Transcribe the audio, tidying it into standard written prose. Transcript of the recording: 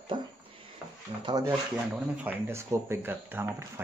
තව දෙයක් කියන්න ඕනේ, මේ ෆයින්ඩර් ස්කෝප් එක ගත්තාම අපිට.